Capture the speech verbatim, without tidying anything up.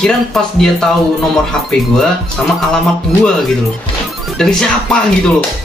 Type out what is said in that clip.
Pikiran pas dia tahu nomor H P gue sama alamat gue gitu loh. Dari siapa gitu loh.